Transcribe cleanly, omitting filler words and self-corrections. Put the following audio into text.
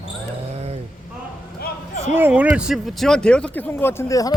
아이. 승우 형 오늘 지금 한 대여섯 개 쏜 것 같은데 하나.